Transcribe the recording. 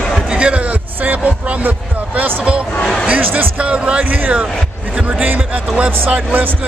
If you get a sample from the festival, use this code right here. You can redeem it at the website listed.